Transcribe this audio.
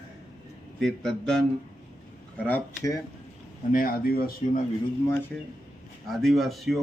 તે તદ્દન ખરાબ છે અને આદિવાસીઓના વિરુદ્ધમાં છે. આદિવાસીઓ.